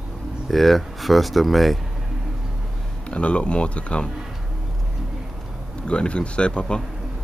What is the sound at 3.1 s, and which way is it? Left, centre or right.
Speech, left.